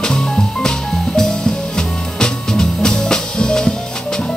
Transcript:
(no speech)